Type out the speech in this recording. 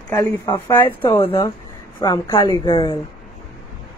Khalifa 5,000 from Cali Girl.